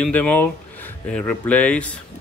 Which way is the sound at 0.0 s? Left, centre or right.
Centre.